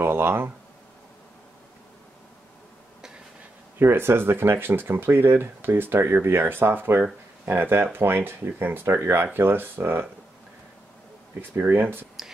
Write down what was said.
Go along. Here it says the connection's completed. Please start your VR software. And at that point, you can start your Oculus experience.